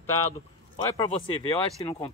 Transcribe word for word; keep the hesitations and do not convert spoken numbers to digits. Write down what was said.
Olha pra você ver, olha se não